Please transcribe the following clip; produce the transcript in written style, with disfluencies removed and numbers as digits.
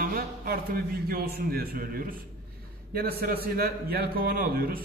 Ama artı bir bilgi olsun diye söylüyoruz. Yine sırasıyla yelkovanı alıyoruz.